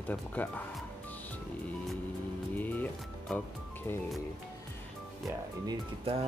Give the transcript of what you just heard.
Kita buka. Oke. Ya, ini kita.